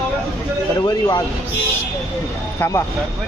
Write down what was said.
करवरी वाघ. थांबा.